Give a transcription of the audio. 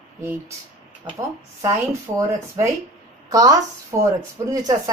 8. அப்போ sin 4x by cos 4x. புரிஞ்சுச்சா?